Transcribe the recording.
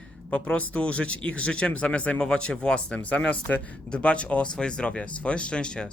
Po prostu żyć ich życiem, zamiast zajmować się własnym, zamiast dbać o swoje zdrowie, swoje szczęście.